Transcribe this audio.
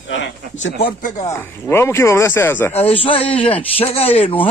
Você pode pegar. Vamos que vamos, né, César? É isso aí, gente. Chega aí, no